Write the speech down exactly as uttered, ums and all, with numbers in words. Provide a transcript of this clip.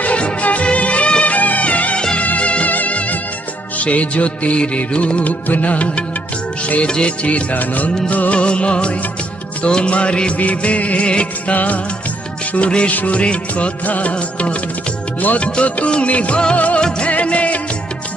সে জ্যোতির রূপ নাই, সে যে চিদানন্দময়, তোমার বিবেক তার সুরে সুরে কথা কয়। মত তুমি হো ধ্যানে।